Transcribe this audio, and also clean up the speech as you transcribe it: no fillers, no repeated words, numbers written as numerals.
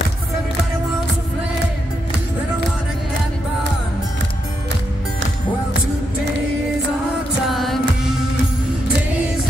Everybody wants to flame, they don't wanna get burned. Well, today is our time. Days.